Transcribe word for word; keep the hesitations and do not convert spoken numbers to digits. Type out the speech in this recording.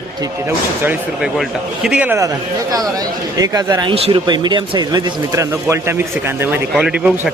ठीक आहे, नऊशे चाळीस रुपये गोल्टा. किती गेला दादा? एक हजार ऐंशी. एक हजार ऐंशी रुपये. मीडियम साईज मध्येच मित्रांनो, गोल्टा मिक्स आहे कांद्यामध्ये. क्वालिटी बघू शकता.